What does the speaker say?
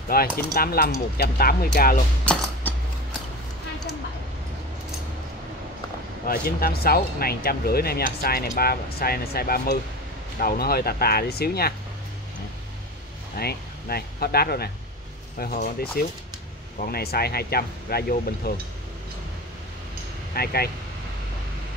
Rồi 985 180k luôn. 270. Rồi 986 này 150 này em nha, size này 3, size này size 30. Đầu nó hơi tà tà tí xíu nha. Đấy, này hết đát rồi nè. Hơi hồ tí xíu. Còn này size 200 ra vô bình thường. Hai cây.